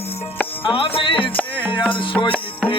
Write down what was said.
আমি যে আর সইতে।